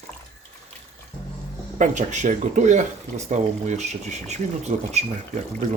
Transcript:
Pęczak się gotuje, zostało mu jeszcze 10 minut. Zobaczymy, jak on wygląda.